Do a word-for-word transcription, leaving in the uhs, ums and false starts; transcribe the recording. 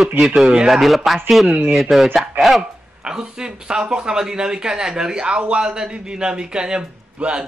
Ya. Gitu, nggak dilepasin gitu, cakep. Aku sih salfok sama dinamikanya dari awal tadi, dinamikanya bagus.